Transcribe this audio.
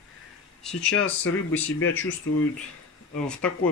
Сейчас рыбы себя чувствуют в такой